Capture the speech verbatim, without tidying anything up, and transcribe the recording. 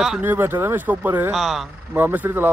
New बैठे थे मैं इसके ऊपर है। हाँ। मिस्त्री चला।